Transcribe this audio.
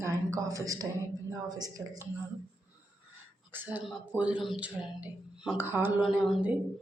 ఆయనకు office time అయిపోయింది, ఆఫీస్కి వెళ్తున్నారు. ఒకసారి మా పూజ రూమ్ చూడండి, మాకు హాల్లోనే ఉంది.